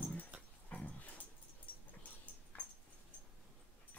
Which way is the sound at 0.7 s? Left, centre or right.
Left.